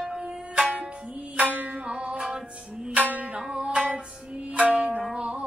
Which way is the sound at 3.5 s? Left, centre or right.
Right.